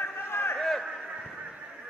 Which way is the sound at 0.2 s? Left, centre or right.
Left.